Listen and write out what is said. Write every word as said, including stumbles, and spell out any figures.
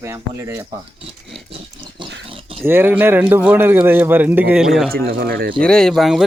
என் ஃபோனில் இடையப்பா. ஏற்கனவே ரெண்டு ஃபோன் இருக்குது ஐயப்பா, ரெண்டு கையிலையும். இந்த ஃபோனில் இடையப்பா. இரு, இப்போ அங்கே போய்.